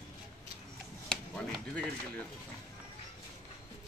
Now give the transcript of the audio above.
వాళ్ళ ఇంటి దగ్గరికి వెళ్ళి.